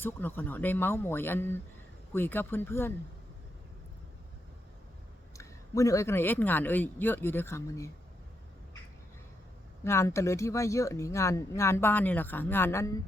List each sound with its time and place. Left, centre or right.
0.0 s speech: centre
5.4 s speech: centre
9.8 s speech: centre